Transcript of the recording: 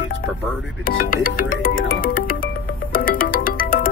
It's perverted. It's different, you know.